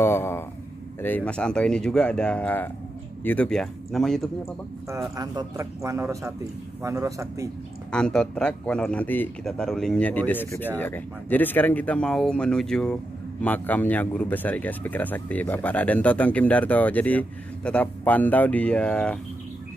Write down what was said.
Oh, jadi Mas Anto ini juga ada YouTube ya. Nama YouTube-nya apa, Bang? Anto Trek Wanoro Sakti. Wanoro Sakti. Anto Trek Wanoro, nanti kita taruh linknya di deskripsi ya, oke. Jadi sekarang kita mau menuju makamnya Guru Besar IKSPI Kera Sakti, Bapak Raden Totong Kim Darto. Jadi tetap pantau di.